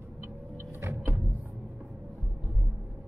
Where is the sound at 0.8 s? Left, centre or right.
Right.